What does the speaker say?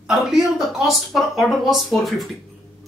Earlier the cost per order was 450.